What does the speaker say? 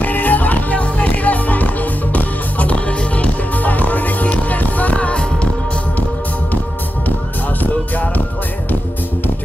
I still got a plan.